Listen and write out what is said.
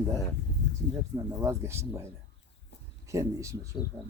De. Şimdi hepsinden de vazgeçtim gayrı. Kendi işime çocuklarım.